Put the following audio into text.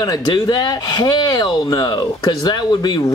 gonna do that? Hell no. Because that would be